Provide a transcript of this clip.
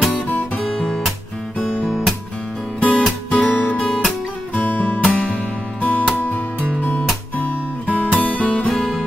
(no speech)